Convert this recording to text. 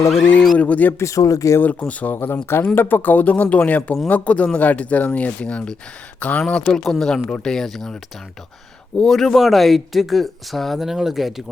ഉള്ളവരെ, ഒരു പുതിയ എപ്പിസോഡിലേക്ക് ഏവർക്കും സ്വാഗതം. കണ്ടപ്പോൾ കൗതുകം തോന്നിയപ്പോൾ നിങ്ങൾക്കിതൊന്ന് കാട്ടിത്തരാമെന്ന് വിചാരിച്ചങ്ങാണ്ട് കാണാത്തവർക്കൊന്ന് കണ്ടോട്ടെ വിചാരിച്ചങ്ങാണ്ട് എടുത്താണ് കേട്ടോ. ഒരുപാട് ഐറ്റക്ക് സാധനങ്ങൾ കയറ്റി.